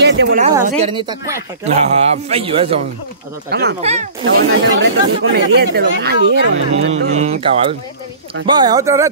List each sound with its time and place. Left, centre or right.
0.0 s a sound: right
0.7 s speech: right
3.4 s speech: right
3.8 s speech: right
4.2 s speech: right
7.1 s speech: right